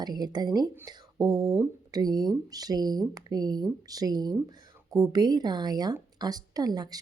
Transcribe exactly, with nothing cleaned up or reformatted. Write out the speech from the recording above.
ಹೇಳ್ತಾ ಇದ್ದೀನಿ. ಓಂ ಹ್ರೀಂ ಶ್ರೀಂ ಕ್ರೀಂ ಶ್ರೀಂ ಕುಬೇರಾಯ ಅಷ್ಟಲಕ್ಷ್ಮಿ.